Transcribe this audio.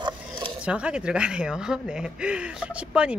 정확하게 들어가네요. 네. 10번입니다.